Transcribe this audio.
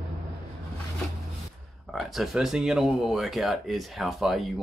Alright, so first thing you're gonna want to work out is how far you